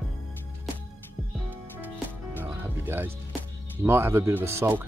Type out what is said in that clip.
Oh, happy days. He might have a bit of a sulk